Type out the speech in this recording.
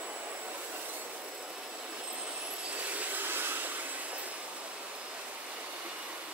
(no speech)